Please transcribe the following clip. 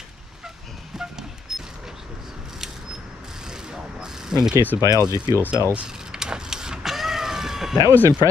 Or in the case of biology, fuel cells. That was impressive.